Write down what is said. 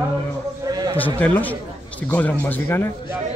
προς το τέλος, στην κόντρα που μας βγήκανε.